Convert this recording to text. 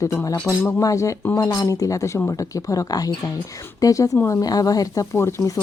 तुम्हाला, पण मग मला आणि तिला तर 100% फरक आहेच आहे. त्याच्याचमुळं मी बाहेरचा पोर्च मी.